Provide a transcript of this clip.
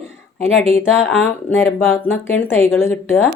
അതിന്റെ അടിയിലത്തെ ആ നിരഭാഗത്തു നിന്നൊക്കെയാണ് തൈകൾ കിട്ടുക.